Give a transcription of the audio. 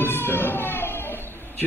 Stă,